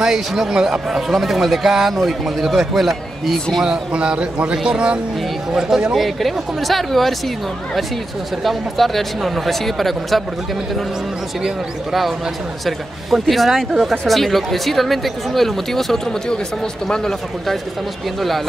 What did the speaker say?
Sino solamente con el decano y con el director de escuela y con el rector, ¿no? Y con el rector, queremos conversar, pero a ver si nos acercamos más tarde, a ver si nos recibe para conversar, porque últimamente no nos recibían el rectorado, ¿no? A ver si nos acerca. Continuará en todo caso la medida. Sí, realmente es uno de los motivos. El otro motivo que estamos tomando la facultad es que estamos pidiendo la